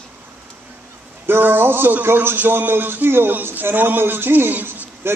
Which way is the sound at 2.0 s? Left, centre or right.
Right.